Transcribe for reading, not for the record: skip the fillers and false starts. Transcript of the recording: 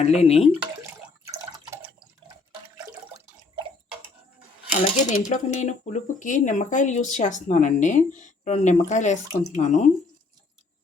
మళ్ళీని. అలాగే దీంట్లోకి నేను పులుపుకి నిమ్మకాయలు యూస్ చేస్తున్నానండి. 2 నిమ్మకాయలు వేసుకుంటున్నాను.